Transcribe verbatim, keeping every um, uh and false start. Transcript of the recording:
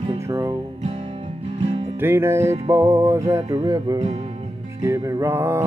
Control. The teenage boys at the river skipping rocks.